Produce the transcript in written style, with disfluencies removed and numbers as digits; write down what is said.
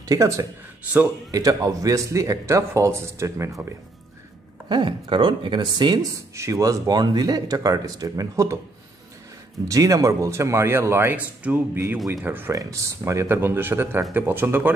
ঠিক আছে? সো এটা অবভিয়াসলি একটা ফলস স্টেটমেন্ট হবে, হ্যাঁ, কারণ এখানে since she was born দিলে এটা কারেক্ট স্টেটমেন্ট হতো। জি নাম্বার বলছে, Maria likes to be with her friends. মারিয়া তার বন্ধুদের সাথে থাকতে পছন্দ করে।